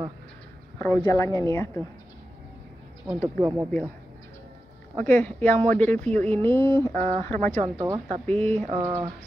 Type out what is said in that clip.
Row jalannya nih ya tuh untuk dua mobil. Oke, yang mau direview ini rumah contoh, tapi.